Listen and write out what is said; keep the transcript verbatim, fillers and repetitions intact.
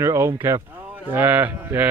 At home, Kev. Yeah, yeah.